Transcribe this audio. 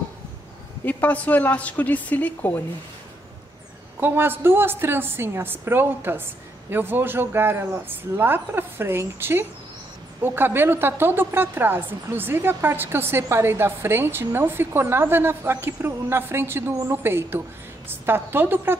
E passo o elástico de silicone. Com as duas trancinhas prontas, eu vou jogar elas lá pra frente. O cabelo tá todo pra trás, inclusive a parte que eu separei da frente não ficou nada aqui na frente no peito. Está todo pra